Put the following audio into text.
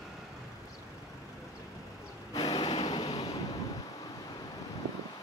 (no speech)